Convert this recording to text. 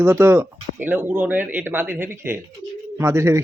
এগুলো তো এগুলো উড়নের, এটা মাদির হেভি খেল। মাদির হেভি।